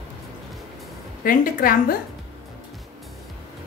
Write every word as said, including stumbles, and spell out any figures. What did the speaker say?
ரெண்டு கிராம்பு.